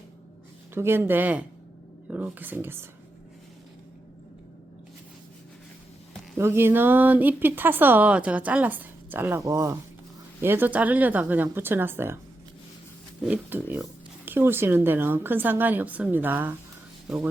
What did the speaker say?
두 개인데 이렇게 생겼어요. 여기는 잎이 타서 제가 잘랐어요. 잘라고 얘도 자르려다 그냥 붙여놨어요. 잎도 키우시는 데는 큰 상관이 없습니다. 요거.